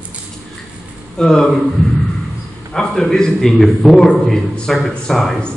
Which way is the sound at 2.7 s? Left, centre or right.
Centre.